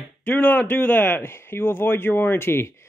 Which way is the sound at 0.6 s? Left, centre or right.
Left.